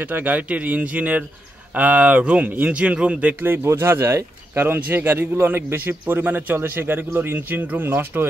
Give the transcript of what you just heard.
সেটা গাড়িটির engine room দেখলেই বোঝা যায়, কারণ যে গাড়িগুলো অনেক বেশি পরিমাণে চলে সেই গাড়িগুলোর ইঞ্জিন রুম নষ্ট হয়ে।